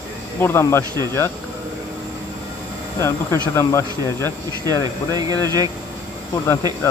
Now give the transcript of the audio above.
Buradan başlayacak. Yani bu köşeden başlayacak. İşleyerek buraya gelecek. Buradan tekrar.